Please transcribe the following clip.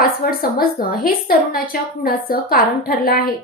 Password समजणं हेच तरुणाच्या खुनाचं कारण ठरलं आहे.